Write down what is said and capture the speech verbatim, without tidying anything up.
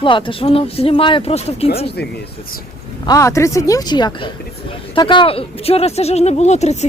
Платиш, воно знімає просто в кінці. Каждый месяц. А, тридцять днів чи як? Так, а вчора це ж не було тридцять.